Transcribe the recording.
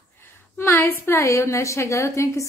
Mas para eu, né, chegar, eu tenho que